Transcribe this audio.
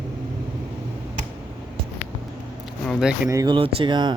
দেখেন এইগুলো হচ্ছে গা।